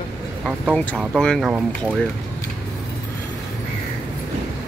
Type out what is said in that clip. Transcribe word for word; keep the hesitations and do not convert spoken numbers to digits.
啊，當茶當然啱啱開啊。